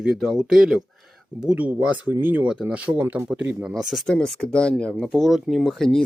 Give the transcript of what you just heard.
Від аутелів буду у вас вимінювати, на що вам там потрібно, на системи скидання, на поворотні механізми.